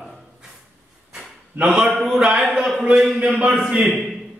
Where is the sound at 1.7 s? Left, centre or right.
Centre.